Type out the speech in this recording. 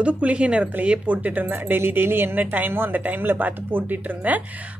குளிகை நேரத்திலேயே போட்டுட்டு இருந்தேன். டெய்லி டெய்லி என்ன டைமோ அந்த டைமில் பார்த்து போட்டுட்டு இருந்தேன்.